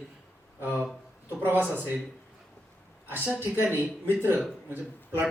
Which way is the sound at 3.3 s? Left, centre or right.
Right.